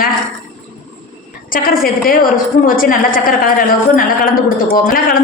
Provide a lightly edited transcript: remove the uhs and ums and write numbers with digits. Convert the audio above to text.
சர்க்கரை சேர்த்துட்டு ஒரு ஸ்பூன் வச்சு நல்லா சர்க்கரை கலர் அளவுக்கு நல்லா கலந்து கொடுத்துக்கோங்க. நல்லா கலந்து.